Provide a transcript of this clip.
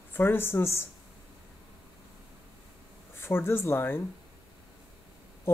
For instance, for this line,